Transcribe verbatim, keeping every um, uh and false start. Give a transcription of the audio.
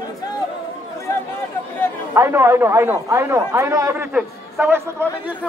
I know, I know, I know, I know, I know everything. So I said,